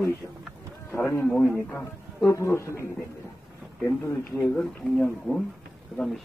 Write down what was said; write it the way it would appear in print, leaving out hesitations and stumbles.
모이죠. 사람이 모이니까 업으로 승격이 됩니다. 뱀돌이 지역은 통영군, 그 다음에.